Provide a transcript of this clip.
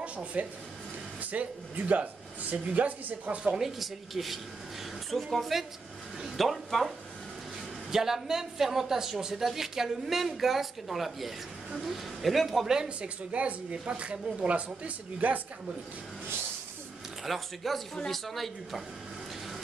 En fait, c'est du gaz. C'est du gaz qui s'est transformé, qui s'est liquéfié. Sauf qu'en fait, dans le pain, il y a la même fermentation, c'est-à-dire qu'il y a le même gaz que dans la bière. Et le problème, c'est que ce gaz, il n'est pas très bon pour la santé, c'est du gaz carbonique. Alors ce gaz, il faut qu'il s'en aille du pain.